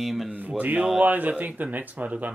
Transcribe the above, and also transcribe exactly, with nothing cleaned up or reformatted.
And whatnot. Deal wise, I think the Knicks might have gone.